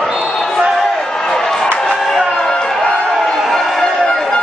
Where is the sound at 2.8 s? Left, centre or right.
Left.